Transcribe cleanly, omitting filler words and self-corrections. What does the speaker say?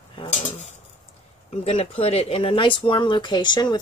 I'm going to put it in a nice warm location with